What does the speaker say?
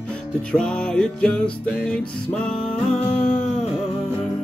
To try it just ain't smart.